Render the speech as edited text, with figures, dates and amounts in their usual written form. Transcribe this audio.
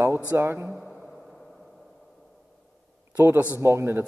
Laut sagen, so dass es morgen in der